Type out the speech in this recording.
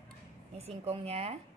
Ini singkongnya.